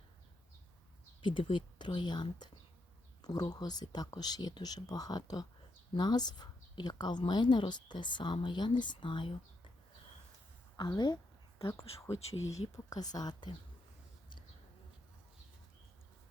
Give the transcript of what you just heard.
Підвид троянд. У рогози також є дуже багато назв, яка в мене росте саме, я не знаю. Але також хочу її показати.